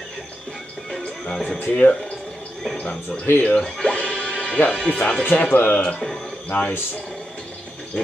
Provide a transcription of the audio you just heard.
Bounce up here. Bounce up here. We found the camper. Nice.